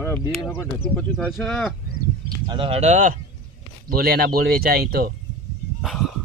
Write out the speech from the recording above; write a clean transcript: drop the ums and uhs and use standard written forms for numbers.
બે હવે ઢચું પચું થાય છે. હડો હડો, બોલે ના બોલ વેચાય અહીં તો.